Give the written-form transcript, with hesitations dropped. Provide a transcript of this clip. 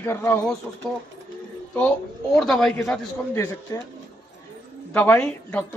कर रहा हो, सुस्त हो, तो और दवाई के साथ इसको हम दे सकते हैं। दवाई डॉक्टर।